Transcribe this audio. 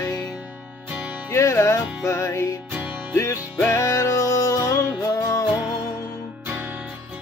Yet I fight this battle alone.